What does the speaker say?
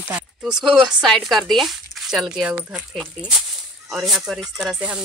तो उसको साइड कर दिए, चल गया उधर फेंक दिए। और यहाँ पर इस तरह से हम।